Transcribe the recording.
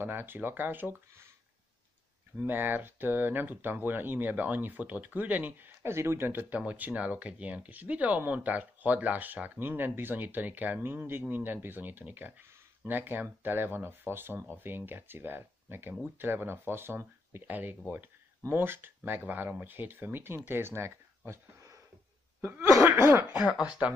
Tanácsi lakások, mert nem tudtam volna e-mailbe annyi fotót küldeni, ezért úgy döntöttem, hogy csinálok egy ilyen kis videomontást, hadd lássák, mindent bizonyítani kell, mindig mindent bizonyítani kell. Nekem tele van a faszom a vén gecivel. Nekem úgy tele van a faszom, hogy elég volt. Most megvárom, hogy hétfőn mit intéznek, aztán.